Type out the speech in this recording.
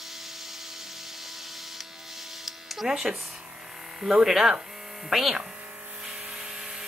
Maybe I should load it up. Bam!